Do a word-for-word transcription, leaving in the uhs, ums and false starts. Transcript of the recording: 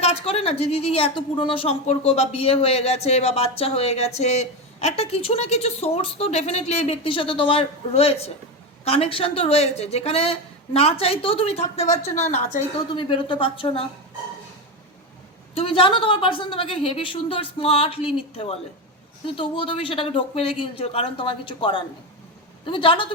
কাজ করে না যে দিদি এত পুরনো সম্পর্ক বা বিয়ে হয়ে গেছে বা বাচ্চা হয়ে গেছে, একটা কিছু না কিছু সোর্স তো ডেফিনেটলি এই ব্যক্তির সাথে তোমার রয়েছে, কানেকশন তো রয়েছে, যেখানে না চাইতেও তুমি থাকতে পারছো না, না চাইতেও তুমি বেরোতে পারছো না। তুমি জানো তোমার পার্সন তোমাকে হেভি সুন্দর স্মার্টলি মিথ্যে বলে, কিন্তু তবুও তুমি সেটাকে ঢোক মেরে গিলছো, কারণ তোমার কিছু করার নেই। তুমি জানো।